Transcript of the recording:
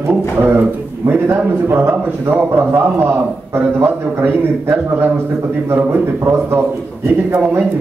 Клуб. Ми вітаємо цю програму, чудова програма, передова для України. Теж вважаємо, що це потрібно робити. Просто є кілька моментів.